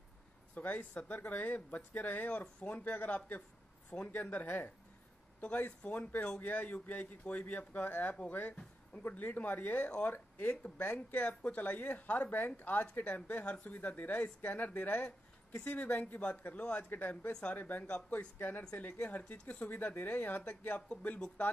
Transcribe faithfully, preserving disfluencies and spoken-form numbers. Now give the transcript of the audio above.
So guys सतर्क रहें, बच के रहें। और फ़ोन पे अगर आपके फ़ोन के अंदर है तो गाइस फ़ोन पे हो गया, यूपीआई की कोई भी आपका ऐप हो गए, उनको डिलीट मारिए और एक बैंक के ऐप को चलाइए। हर बैंक आज के टाइम पे हर सुविधा दे रहा है, स्कैनर दे रहा है। किसी भी बैंक की बात कर लो, आज के टाइम पे सारे बैंक आपको स्कैनर से लेके हर चीज़ की सुविधा दे रहे हैं, यहाँ तक कि आपको बिल भुगतान।